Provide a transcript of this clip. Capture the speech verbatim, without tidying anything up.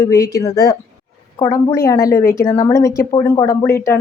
ഉപയോഗിക്കുന്നത്. കുടംപുളിയാണല്ലോ ഉപയോഗിക്കുന്നത്. നമ്മൾ മിക്കപ്പോഴും കുടംപുളി ഇട്ടാണ്.